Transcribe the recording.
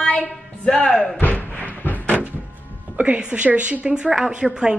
Zone. Okay, so Sherry, she thinks we're out here playing.